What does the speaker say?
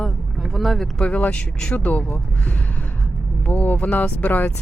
Вона відповіла, що чудово, бо вона збирається.